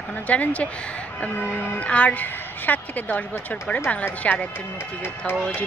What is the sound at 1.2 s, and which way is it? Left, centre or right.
Music, left.